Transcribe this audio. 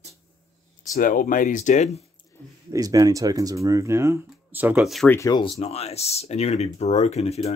So that old matey's dead. These bounty tokens are removed now. So I've got 3 kills. Nice. And you're going to be broken if you don't.